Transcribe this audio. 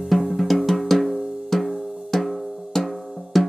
(no speech)